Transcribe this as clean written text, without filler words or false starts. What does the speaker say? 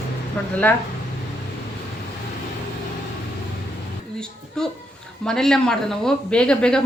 ನೋಡಿದ್ರಲ್ಲ, ಇದಿಷ್ಟು ಮನೆಯಲ್ಲೇ ಮಾಡಿದ್ರೆ ನಾವು ಬೇಗ ಬೇಗ.